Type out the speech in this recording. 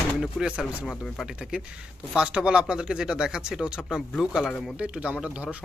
বিভিন্ন কুরিয়ার সার্ভিসের মাধ্যমে পাঠিয়ে থাকি। তো first of all আপনাদেরকে যেটা দেখাচ্ছি এটা হচ্ছে আপনার ব্লু কালারের মধ্যে। একটু জামাটা ধরো।